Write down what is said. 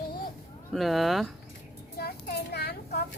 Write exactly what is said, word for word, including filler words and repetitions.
เหรอ เราใช้น้ำก๊อก